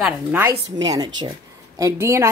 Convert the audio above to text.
Got a nice manager. And then I